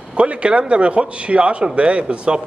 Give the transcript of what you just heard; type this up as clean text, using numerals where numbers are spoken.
كل الكلام ده ما ياخدش 10 دقايق بالظبط.